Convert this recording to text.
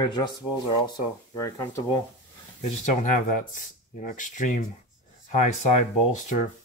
Adjustables are also very comfortable. They just don't have that, you know, extreme high side bolster.